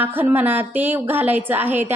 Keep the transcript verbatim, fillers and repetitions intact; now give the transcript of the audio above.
माखन म्हणा ते घालायचं आहे.